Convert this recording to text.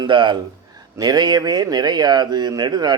நிறையவே நிறையாது.